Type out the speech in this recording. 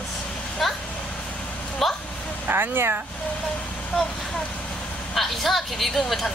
어? 뭐? 아니야. 아, 이상하게 리듬을 탄.